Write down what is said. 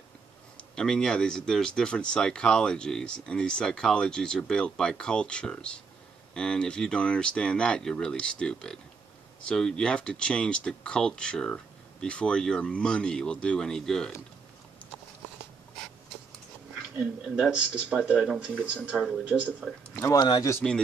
I mean, yeah, there's different psychologies, and these psychologies are built by cultures. And if you don't understand that, you're really stupid. So you have to change the culture before your money will do any good. And that's despite that I don't think it's entirely justified. And I just mean the